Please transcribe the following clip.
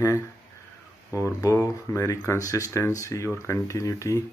हैं और वो मेरी कंसिस्टेंसी और कंटिन्यूटी।